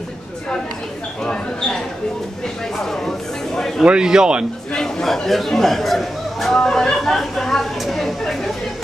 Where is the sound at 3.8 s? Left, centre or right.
Centre.